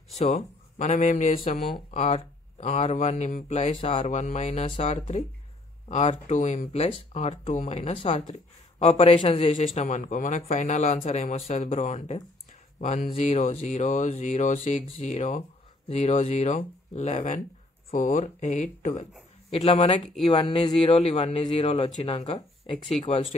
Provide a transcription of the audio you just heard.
So మనం ఏం చేస్తాము? R one implies R one minus R three, R two implies R two minus R three. Operations చేసేసినాం అనుకో, మనకు final answer ఏమొస్తుంది bro అంటే 1 0 0 0 6 0 0 0 11 4 8 12. ఇట్లా మనకి ఇవన్నీ జీరోలు, ఇవన్నీ జీరోలు వచ్చినాక X equals to.